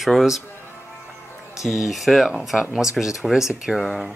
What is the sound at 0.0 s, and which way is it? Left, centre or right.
Speech, centre.